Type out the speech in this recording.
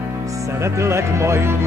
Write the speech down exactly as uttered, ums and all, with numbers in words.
Szeretlek majd.